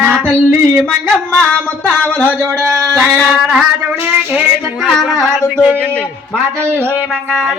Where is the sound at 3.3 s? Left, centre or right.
Centre.